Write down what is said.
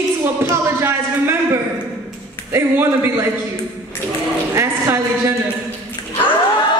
To apologize, remember, they want to be like you. Ask Kylie Jenner.